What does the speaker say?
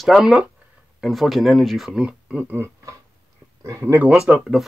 Stamina and fucking energy for me. Mm-mm. Nigga, once the